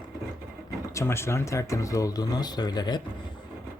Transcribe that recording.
Çamaşırların tertemiz olduğunu söyler hep.